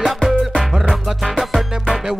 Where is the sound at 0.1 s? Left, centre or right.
Centre.